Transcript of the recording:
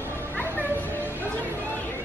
Hi, What's your name?